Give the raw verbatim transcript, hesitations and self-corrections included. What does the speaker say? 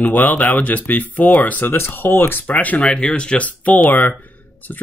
Well, that would just be four. So this whole expression right here is just four. So it's